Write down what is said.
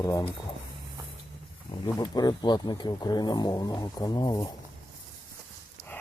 Ранку. Любі передплатники україномовного каналу.